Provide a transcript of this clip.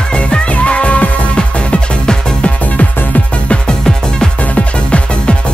(no speech)